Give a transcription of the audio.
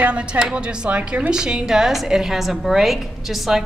Down the table just like your machine does. It has a brake just like